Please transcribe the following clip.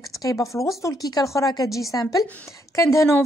تقيبه في الوسط، والكيكه الأخرى كتجي simple. كندهنهم.